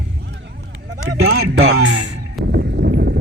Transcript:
Dot ball.